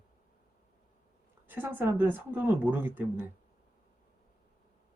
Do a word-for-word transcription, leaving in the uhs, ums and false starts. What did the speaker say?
세상 사람들은 성경을 모르기 때문에.